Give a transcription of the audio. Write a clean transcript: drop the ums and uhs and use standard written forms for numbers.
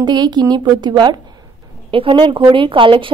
থেকেই কিনি প্রতিবার। এখানের ঘড়ির কালেকশন।